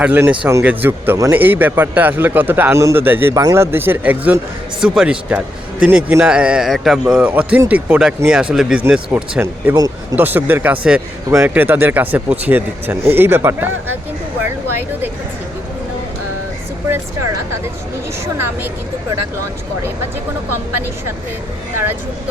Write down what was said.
হারলেনের সঙ্গে যুক্ত, মানে এই ব্যাপারটা আসলে কতটা আনন্দ দেয় যে বাংলাদেশের একজন সুপারস্টার তিনি কিনা একটা অথেন্টিক প্রোডাক্ট নিয়ে আসলে বিজনেস করছেন এবং দর্শকদের কাছে, ক্রেতাদের কাছে পৌঁছিয়ে দিচ্ছেন, এই ব্যাপারটা। আমরা কিন্তু ওয়ার্ল্ড ওয়াইডও দেখেছি বিভিন্ন সুপারস্টাররা তাদের নিজস্ব নামে কিন্তু প্রোডাক্ট লঞ্চ করে বা যে কোনো কোম্পানির সাথে তারা যুক্ত।